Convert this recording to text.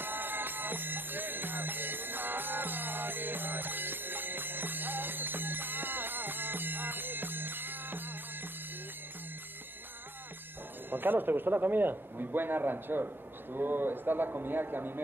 Juan Carlos, ¿te gustó la comida? Muy buena, Ranchor. Esta es la comida que a mí me